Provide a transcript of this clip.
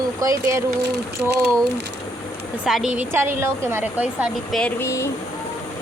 કઈ પહેરવું જોઉં, તો સાડી વિચારી લઉં કે મારે કઈ સાડી પહેરવી.